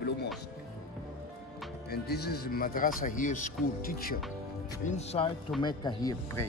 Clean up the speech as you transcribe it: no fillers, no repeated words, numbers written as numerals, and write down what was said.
Blue Mosque. And this is madrasa here, school teacher. Inside to Mecca here pray.